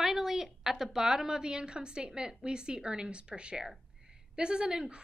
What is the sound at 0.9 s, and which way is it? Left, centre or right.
A woman's voice, centre.